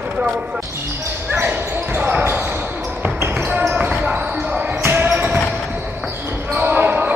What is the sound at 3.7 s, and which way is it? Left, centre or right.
Basketball bounce, right.